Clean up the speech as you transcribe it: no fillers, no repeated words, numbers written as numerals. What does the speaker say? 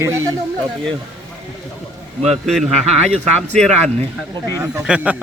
เมื่อคืนหาอยู่สามสี่ร้านนี่ Kopi.